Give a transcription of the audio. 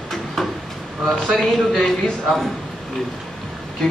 Sir यहीं रुक जाइए प्लीज़ आप।